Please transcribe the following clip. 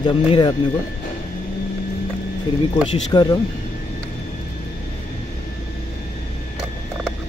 जम नहीं रहा अपने को, फिर भी कोशिश कर रहा हूँ।